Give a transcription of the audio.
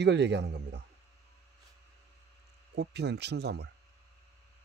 이걸 얘기하는 겁니다. 꽃피는 춘삼월.